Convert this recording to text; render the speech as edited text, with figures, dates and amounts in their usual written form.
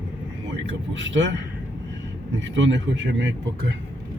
Мойка пуста. Ніхто не хоче мить поки.